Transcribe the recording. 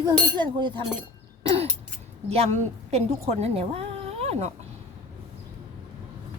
เพื่อนๆคงจะทำ ยำเป็นทุกคนนั่นแหละว่าเนาะ